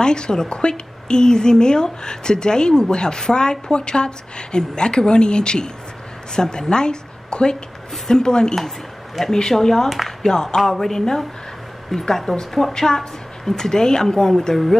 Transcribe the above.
Nice little quick, easy meal. Today we will have fried pork chops and macaroni and cheese. Something nice, quick, simple, and easy. Let me show y'all. Y'all already know we've got those pork chops, and today I'm going with a really